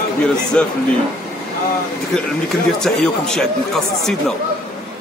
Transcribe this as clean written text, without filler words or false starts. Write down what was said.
كبيرة بزاف اللي ملي كندير التحية وكنمشي عند نقاصد سيدنا.